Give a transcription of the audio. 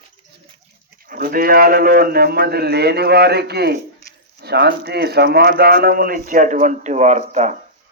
హృదయాలలో నెమ్మది లేని వారికి శాంతి సమాధానములు ఇచ్చేటువంటి వార్త.